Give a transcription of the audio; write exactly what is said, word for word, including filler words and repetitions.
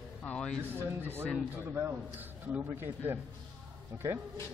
Ah, oil. This sends oil to the valves to lubricate them. Okay?